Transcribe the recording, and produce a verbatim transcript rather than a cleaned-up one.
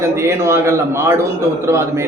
ಅಂತ ಏನೂ ಆಗಲ್ಲ, ಮಾಡು ಅಂತ ಉತ್ತರವಾದ ಮೇಲೆ.